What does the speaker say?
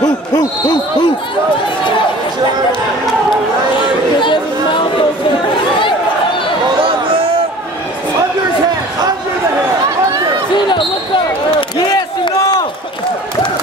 Under his head, under the head, under. Cena, look up. Yes, Cena.